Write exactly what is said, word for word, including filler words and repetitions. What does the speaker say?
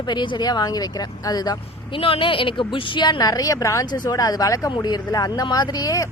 பெரிய செடியாக வாங்கி வைக்கிறேன். அதுதான். இன்னொன்று, எனக்கு புஷ்ஷியாக நிறைய பிரான்ச்சஸோடு அது வளர்க்க முடியறதில்ல. அந்த மாதிரியே.